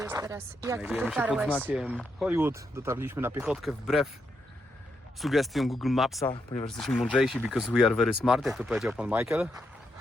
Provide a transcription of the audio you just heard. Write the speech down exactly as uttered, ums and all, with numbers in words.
Teraz jak tu Znajdujemy się pod dotarłeś? Znakiem Hollywood. Dotarliśmy na piechotkę wbrew sugestiom Google Mapsa, ponieważ jesteśmy mądrzejsi, because we are very smart, jak to powiedział pan Michael.